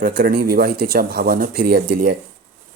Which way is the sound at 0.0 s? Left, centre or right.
Right.